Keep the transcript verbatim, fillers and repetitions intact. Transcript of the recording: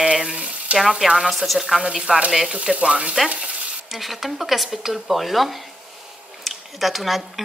Piano piano sto cercando di farle tutte quante. Nel frattempo che aspetto il pollo, ho dato una,